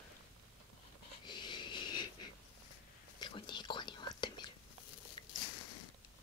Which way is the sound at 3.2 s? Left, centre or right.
Left.